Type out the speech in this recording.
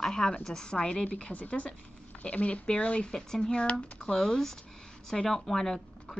I haven't decided because it doesn't, I mean, it barely fits in here closed, so I don't want to create.